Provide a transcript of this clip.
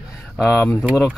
The little